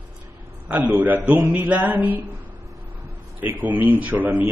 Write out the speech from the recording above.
Allora, Don Milani, e comincio la mia